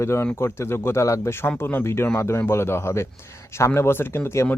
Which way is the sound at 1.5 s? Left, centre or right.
Left.